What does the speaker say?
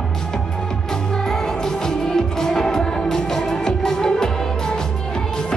ดอกไม้ทุกสีแทนความในใจที่คนคนนี้นั้นมีให้เธอ